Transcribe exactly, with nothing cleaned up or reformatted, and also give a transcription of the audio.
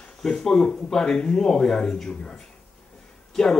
per poi occupare nuove aree geografiche. Chiaro.